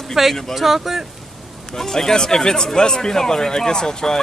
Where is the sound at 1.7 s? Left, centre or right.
Centre.